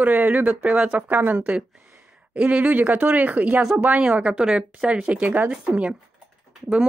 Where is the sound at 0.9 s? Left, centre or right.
Right.